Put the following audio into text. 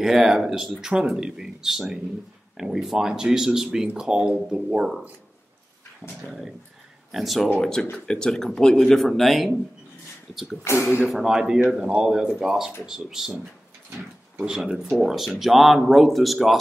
Have is the Trinity being seen, and we find Jesus being called the Word. Okay? And so it's a completely different name. It's a completely different idea than all the other Gospels have seen presented for us. And John wrote this Gospel.